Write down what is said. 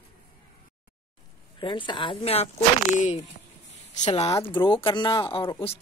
Friends, आज मैं आपको ये सलाद ग्रो करना और उस।